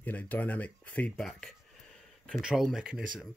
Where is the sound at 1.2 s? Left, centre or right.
Centre.